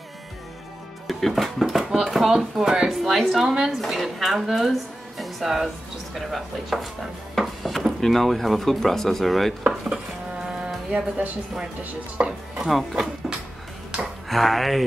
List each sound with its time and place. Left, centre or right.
1.0 s speech: centre
3.0 s a woman's voice: centre
10.4 s music: centre
10.9 s chopping: right
12.6 s speech: centre
14.3 s speech: centre